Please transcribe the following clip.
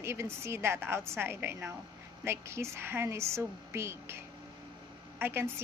Even see that outside right now. Like his hand is so big. I can see.